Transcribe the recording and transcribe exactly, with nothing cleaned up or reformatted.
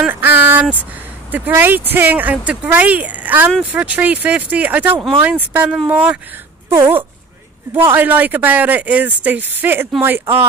And the great thing, and the great, and for three fifty, I don't mind spending more, but what I like about it is they fitted my eye.